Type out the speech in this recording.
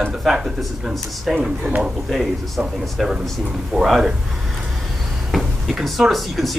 And the fact that this has been sustained for multiple days is something that's never been seen before either. You can sort of see,